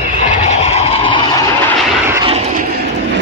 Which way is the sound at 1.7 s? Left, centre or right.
Centre.